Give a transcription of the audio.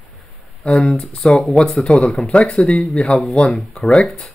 And so what's the total complexity? We have one correct.